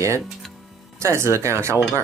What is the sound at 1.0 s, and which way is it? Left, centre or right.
Speech, right.